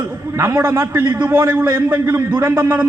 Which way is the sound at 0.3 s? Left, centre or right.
Right.